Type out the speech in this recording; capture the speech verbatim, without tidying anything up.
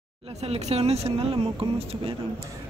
Las elecciones en Álamo, ¿cómo estuvieron?